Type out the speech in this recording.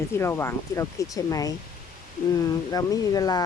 ที่เราหวังที่เราคิดใช่ไหมเราไม่มีเวลา